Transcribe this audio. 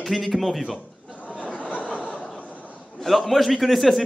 Cliniquement vivant. Alors moi je m'y connaissais assez.